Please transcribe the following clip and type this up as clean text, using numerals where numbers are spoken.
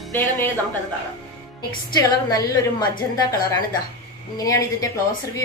വേഗം വേഗം നമുക്കത് കാണാം. നെക്സ്റ്റ് കളർ നല്ലൊരു മജന്ത കളറാണ്. ഇതാ ഇങ്ങനെയാണ് ഇതിന്റെ ക്ലോസർ വ്യൂ.